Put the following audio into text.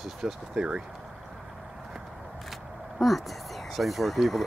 This is just a theory. Lots of theories. Same sort of people.